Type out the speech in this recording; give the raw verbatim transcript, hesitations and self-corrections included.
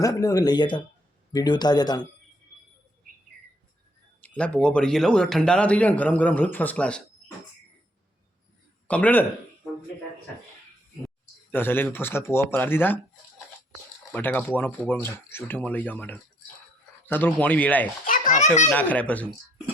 એટલે લઈ જતા વિડીયો ઉતાર જતા. એટલે પૌવા ભરી લઉં, ઠંડા ના થઈ જાય ને, ગરમ ગરમ રોજ first class. Complete. દસ એટલે ફર્સ્ટ ક્લાસ પૌવા પલાળી દીધા. બટાકા પૌવાનો પ્રોગ્રામ છે શૂટિંગમાં લઈ જવા માટે. સર, થોડું પાણી વેળાય. હા, એવું ના કરાય પછી.